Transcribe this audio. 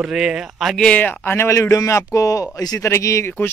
और आगे आने वाले वीडियो में आपको इसी तरह की कुछ।